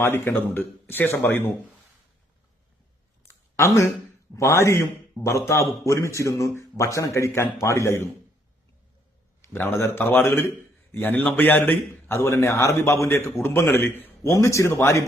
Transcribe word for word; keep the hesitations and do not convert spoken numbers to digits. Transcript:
പാലിക്കേണ്ടതുണ്ട്. ശേഷം പറയുന്നു, അന്ന് ഭാര്യയും ഭർത്താവും ഒരുമിച്ചിരുന്ന് ഭക്ഷണം കഴിക്കാൻ പാടില്ലായിരുന്നു. ബ്രാഹ്മണ തറവാടുകളിൽ ഈ അനിൽ നമ്പ്യാരുടെയും അതുപോലെ തന്നെ ആർ വി ബാബുവിന്റെയൊക്കെ കുടുംബങ്ങളിൽ ഒന്നിച്ചിരുന്ന് ഭാര്യ.